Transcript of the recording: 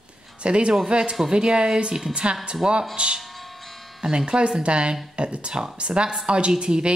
So these are all vertical videos. You can tap to watch and then close them down at the top. So that's IGTV.